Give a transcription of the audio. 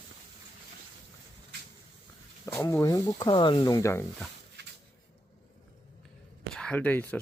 너무 행복한 농장입니다. 잘 돼 있어서.